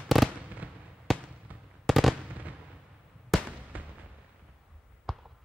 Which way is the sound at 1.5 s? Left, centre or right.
Right.